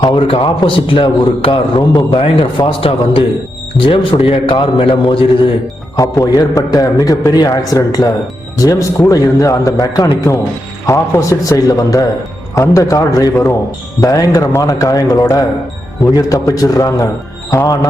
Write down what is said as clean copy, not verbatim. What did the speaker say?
அவருக்கு ஆப்போசிட்ல ஒரு கார் ரொம்ப பயங்கர ஃபாஸ்டா வந்து ஜேம்ஸுடைய கார் மேல மோதிருது. அப்போ ஏற்பட்ட மிகப்பெரிய ஆக்சிடென்ட்ல ஜேம்ஸ் கூட இருந்த அந்த மெக்கானிக்கும் ஆப்போசிட் சைட்ல வந்த அந்த கார் டிரைவரும் பயங்கரமான காயங்களோட உயிர் தப்பிச்சிடுறாங்க. ஆனா